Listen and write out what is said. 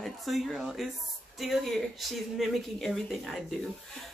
My 2-year-old is still here. She's mimicking everything I do.